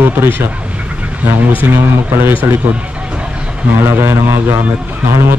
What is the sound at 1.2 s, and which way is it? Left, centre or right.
Speech, right.